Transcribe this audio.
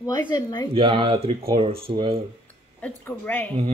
Why is it like that? Yeah, three colors together. It's gray.